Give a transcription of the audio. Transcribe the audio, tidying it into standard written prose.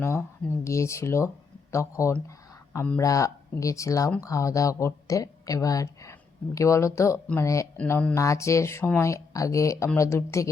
গিয়েছিল, তখন আমরা গেছিলাম খাওয়া দাওয়া করতে। এবার কী বলতো, মানে নাচের সময় আগে আমরা দূর থেকে।